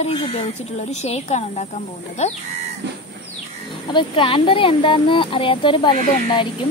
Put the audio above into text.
ഉപയോഗിച്ചിട്ടുള്ളൊരു ഷേക്കാണ് ഉണ്ടാക്കാൻ പോകുന്നത്. അപ്പോൾ ക്രാൻബെറി എന്താണെന്ന് അറിയാത്തവർ പലതും ഉണ്ടായിരിക്കും.